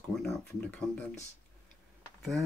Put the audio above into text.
Going out from the condense there.